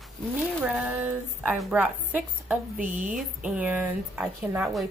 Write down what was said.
Mirrors. I brought 6 of these and I cannot wait.